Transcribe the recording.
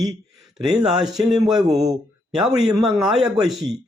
သတင်းစာရှင်းလင်းပွဲကိုမြဝတီအမှတ်5ရပ်ကွက်ရှိ။